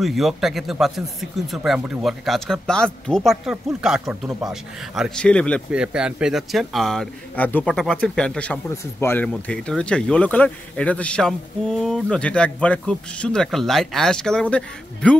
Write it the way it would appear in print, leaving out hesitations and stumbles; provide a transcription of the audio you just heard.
ইয়কটা কিন্তু পাচ্ছেন সিকুয়েন্সের উপর এমব্রয়ডারি ওয়ার্কে কাজ করা, প্লাস দোপাট্টার ফুল কাটওয়ার্ক দুটো পাশ, আর সেই লেভেলের প্যান্ট পেয়ে যাচ্ছেন। আর দোপাট্টা পাচ্ছেন, প্যান্টটা সম্পূর্ণ সুইস বয়েলের মধ্যে। এটা রয়েছে ইয়েলো কালার, এটা হচ্ছে সম্পূর্ণ যেটা একবারে খুব সুন্দর একটা লাইট অ্যাশ কালারের মধ্যে ব্লু।